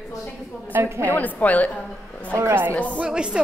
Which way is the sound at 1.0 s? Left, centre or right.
Left.